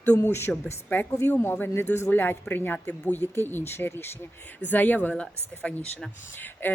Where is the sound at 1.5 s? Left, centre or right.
Left.